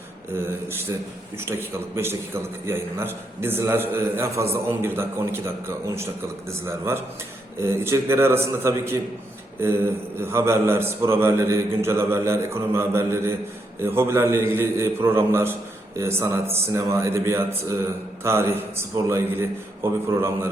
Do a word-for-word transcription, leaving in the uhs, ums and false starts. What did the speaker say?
E, işte üç dakikalık, beş dakikalık yayınlar. Diziler e, en fazla on bir dakika, on iki dakika, on üç dakikalık diziler var. E, içerikleri arasında tabii ki e, haberler, spor haberleri, güncel haberler, ekonomi haberleri, e, hobilerle ilgili e, programlar, e, sanat, sinema, edebiyat, e, tarih, sporla ilgili hobi programları.